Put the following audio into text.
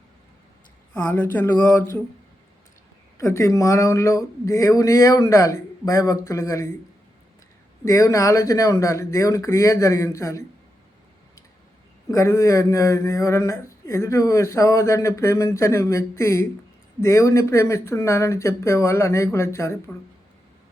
ఆలోచనలు కావచ్చు. ప్రతి మానవుల్లో దేవునియే ఉండాలి, భయభక్తులు కలిగి దేవుని ఆలోచనే ఉండాలి, దేవుని క్రియే జరిగించాలి. ఎవరన్నా ఎదుటి సహోదరుని ప్రేమించని వ్యక్తి దేవుణ్ణి ప్రేమిస్తున్నానని చెప్పే వాళ్ళు అనేకులు వచ్చారు ఇప్పుడు.